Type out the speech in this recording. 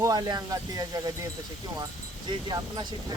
आले अंगा ते या जगा देत असे, किंवा जे जे आपणाशी.